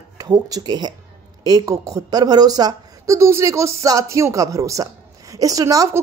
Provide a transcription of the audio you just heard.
ठोक चुके हैं। एक को खुद पर भरोसा तो दूसरे को साथियों का भरोसा। इस चुनाव को।